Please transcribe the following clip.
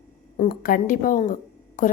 கண்டிப்பாக உங்கள்.